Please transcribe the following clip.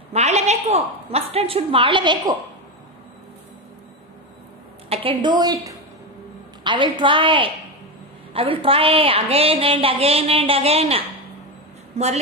ಮಾಡಲೇಬೇಕು, must and should ಮಾಡಲೇಬೇಕು. I can do it. I will try, I will try again and again and again. ಮರಳಿ.